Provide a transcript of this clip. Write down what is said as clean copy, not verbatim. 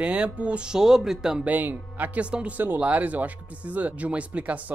Tempo, sobre também a questão dos celulares, eu acho que precisa de uma explicação.